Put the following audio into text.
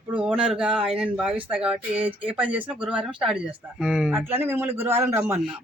ఇప్పుడు ఓనర్గా ఆయనని భావిస్తా కాబట్టి ఏ పని చేసినా గురువారం స్టార్ట్ చేస్తా. అట్లనే మిమ్మల్ని గురువారం రమ్మన్నా.